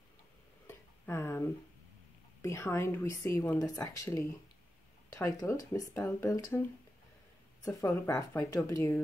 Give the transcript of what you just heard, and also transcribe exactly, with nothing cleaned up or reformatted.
Um, behind we see one that's actually titled Miss Belle Bilton. It's a photograph by W.